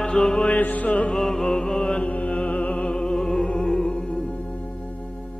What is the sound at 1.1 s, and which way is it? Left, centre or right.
Music, centre.